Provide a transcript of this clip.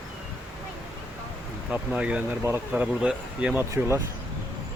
Tapınağa gelenler balıklara burada yem atıyorlar.